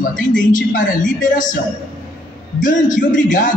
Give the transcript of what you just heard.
Atendente para liberação. Danke, obrigado.